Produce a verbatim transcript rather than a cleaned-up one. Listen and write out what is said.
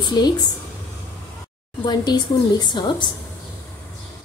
Flakes, one teaspoon mixed herbs.